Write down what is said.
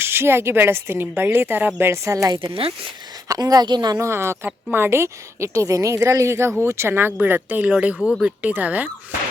ಬುಷಿಯಾಗಿ ಬೆಳೆಸ್ತೀನಿ, ಬಳ್ಳಿ ಥರ ಬೆಳೆಸಲ್ಲ ಇದನ್ನು. ಹಾಗಾಗಿ ನಾನು ಕಟ್ ಮಾಡಿ ಇಟ್ಟಿದ್ದೀನಿ. ಇದರಲ್ಲಿ ಈಗ ಹೂ ಚೆನ್ನಾಗಿ ಬಿಡುತ್ತೆ. ಇಲ್ಲಿ ನೋಡಿ, ಹೂ ಬಿಟ್ಟಿದ್ದಾವೆ.